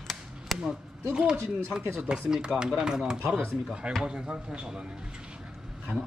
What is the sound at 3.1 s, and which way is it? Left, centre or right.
Speech, right.